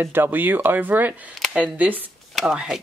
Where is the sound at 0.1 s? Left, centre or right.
Right.